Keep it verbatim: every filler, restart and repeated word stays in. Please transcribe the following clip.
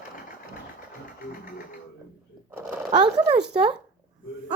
Arkadaşlar.